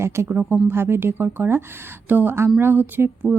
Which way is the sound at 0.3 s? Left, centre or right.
Right.